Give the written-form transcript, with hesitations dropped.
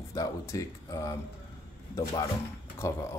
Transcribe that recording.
That will take the bottom cover out.